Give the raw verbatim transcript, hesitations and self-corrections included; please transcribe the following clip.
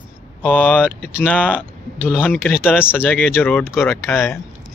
और इतना दुल्हन की तरह सजा के जो रोड को रखा है।